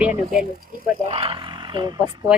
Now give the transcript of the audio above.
બેનો બેનો બધા. તો બસ તો.